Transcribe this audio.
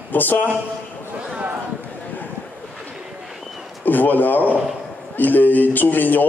Bonsoir. Voilà, il est tout mignon.